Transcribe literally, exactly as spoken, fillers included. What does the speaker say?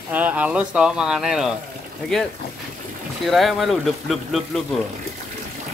Eh, alus to mangane lho. Iki sirahe melu blub blub blub blub.